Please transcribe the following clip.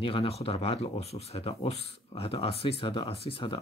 غناخد أربعة الأسس، هذا أس، هذا أصيص، هذا أصيص، هذا.